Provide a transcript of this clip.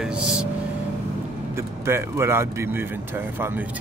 Is the bit where I'd be moving to if I moved to.